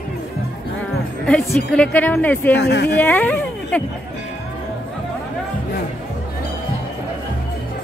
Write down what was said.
చిక్కు లెక్కనే ఉన్నాయి సేమ్ ఇది.